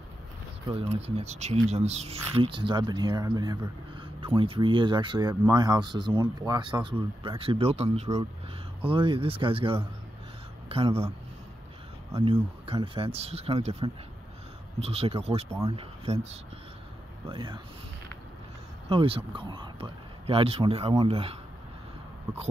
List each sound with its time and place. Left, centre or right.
0.9 s speech: right
18.9 s speech: right